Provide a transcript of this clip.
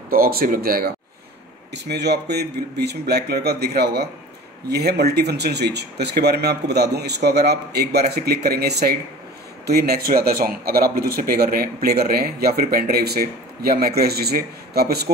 तो ऑक्स से भी लग जाएगा। इसमें जो आपको ये बीच में ब्लैक कलर का दिख रहा होगा, ये है multi function switch. तो इसके बारे में आपको बता दूं, इसको अगर आप एक बार ऐसे क्लिक करेंगे इस साइड तो ये नेक्स्ट हो जाता है सॉन्ग। अगर आप ब्लूटूथ से प्ले कर रहे हैं या फिर पेन ड्राइव से या माइक्रो SD से, तो आप इसको।